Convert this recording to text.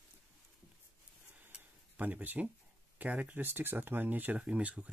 भनेपछि क्यारेक्टरिस्टिक्स अथवा nature of इमेजको।